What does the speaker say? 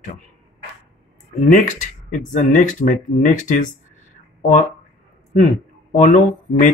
Next is onomatic.